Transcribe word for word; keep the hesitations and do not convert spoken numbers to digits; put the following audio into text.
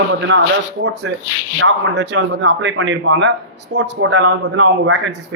பார்த்தீங்கன்னா, அதாவது sports document வச்சு வந்து பார்த்தீங்கன்னா அப்ளை பண்ணியிருப்பாங்க. ஸ்போர்ட்ஸ் கோட்டாவில் வந்து பார்த்தீங்கன்னா அவங்க வேகன்சிஸ்.